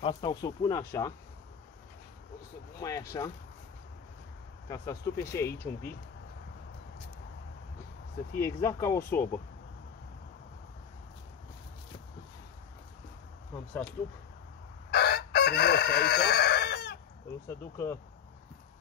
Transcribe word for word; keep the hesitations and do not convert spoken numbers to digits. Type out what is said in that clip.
Asta o să o pun așa, o să o pun mai așa, ca să astupe și aici un pic, să fie exact ca o sobă. Am să astup frumos aici, să nu se ducă.